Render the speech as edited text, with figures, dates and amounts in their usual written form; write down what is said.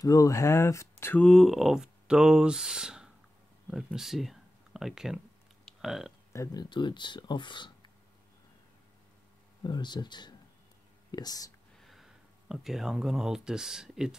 Will have two of those. Let me see. I can let me do it off. Where is it? Yes. Okay, I'm gonna hold this. It